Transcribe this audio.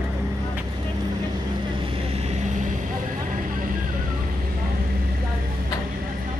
(no speech)